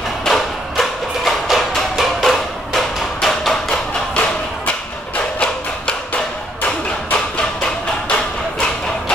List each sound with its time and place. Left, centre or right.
0.2 s music: centre
2.2 s a sound: centre
7.3 s music: left